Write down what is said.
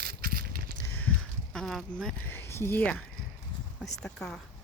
Є ось така.